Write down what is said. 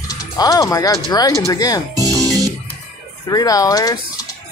Oh my God, dragons again. $3.